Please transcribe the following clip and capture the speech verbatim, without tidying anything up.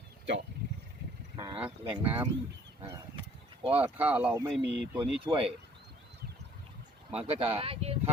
เจาะ หาแหล่งน้ำอ่าเพราะว่าถ้าเราไม่มีตัวนี้ช่วย มันก็จะ